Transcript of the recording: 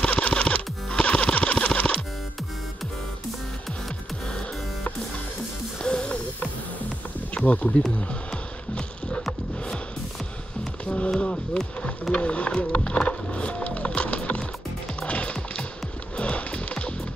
Чувак убит, наверное.